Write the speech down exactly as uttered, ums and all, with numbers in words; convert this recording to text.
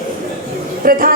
പ്രധാന.